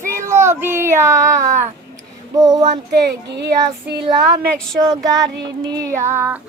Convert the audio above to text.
ছিল বিয়া, বউ আনতে গিয়াছিলাম 100 গাড়ি নিয়া।